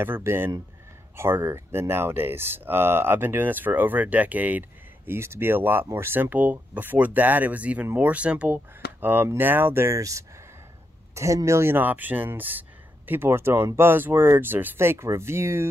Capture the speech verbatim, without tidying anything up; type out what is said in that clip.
Never been harder than nowadays. Uh, I've been doing this for over a decade. It used to be a lot more simple. Before that, it was even more simple. Um, now there's ten million options. People are throwing buzzwords. There's fake reviews.